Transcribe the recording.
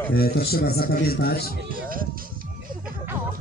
To trzeba zapamiętać.